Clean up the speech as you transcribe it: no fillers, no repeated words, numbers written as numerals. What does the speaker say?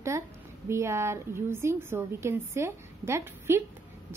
We are using, so we can say that fifth.